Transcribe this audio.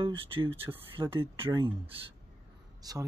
Closed due to flooded drains. Sorry.